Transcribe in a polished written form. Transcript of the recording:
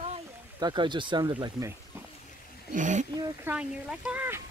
That guy just sounded like me. You were crying. You were like, ah.